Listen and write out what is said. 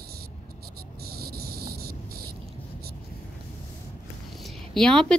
यहाँ पे।